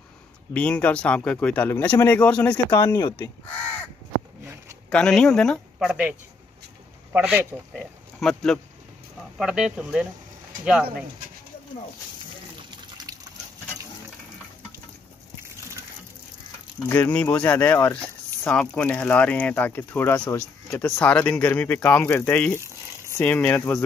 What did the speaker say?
Been का और सांप का कोई ताल्लुक नहीं। अच्छा, मैंने एक और सुना, इसके कान नहीं होते। कान नहीं होते ना? पर्दे च होते हैं। मतलब? हाँ, पर्दे च होंदे न, जार नहीं। गर्मी बहुत ज़्यादा है और सांप को नहला रहे हैं ताकि थोड़ा सोच, कहते हैं सारा दिन गर्मी पे काम करता है ये, सेम मेहनत मजदूरी।